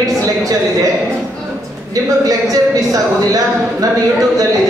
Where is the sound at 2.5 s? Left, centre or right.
Right.